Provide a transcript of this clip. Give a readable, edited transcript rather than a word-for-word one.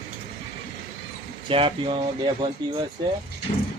ચા પીવામાં બે ફોન પીવે છે.